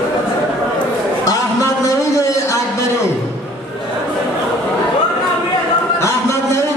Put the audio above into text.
احمد نوید اکبری. احمد نوید.